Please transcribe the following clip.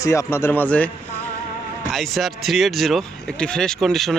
আপনাদের মাঝে আইসার 380 একটি ফ্রেশ কন্ডিশনের।